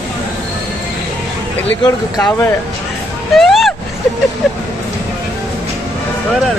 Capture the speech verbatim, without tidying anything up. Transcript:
పెళ్లి కొడుకు కాబోయే.